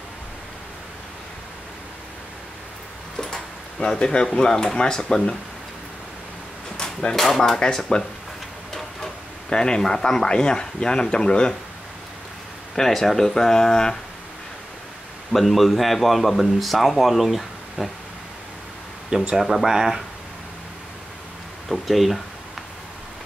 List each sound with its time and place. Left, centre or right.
3.2 s speech: centre
6.8 s a sound: centre
7.2 s speech: centre
12.7 s speech: centre
15.3 s speech: centre
19.3 s speech: centre
21.6 s speech: centre